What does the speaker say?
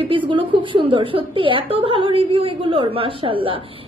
পিসগুলো খুব সুন্দর, সত্যি এত ভালো রিভিউ এগুলোর, মাশাআল্লাহ।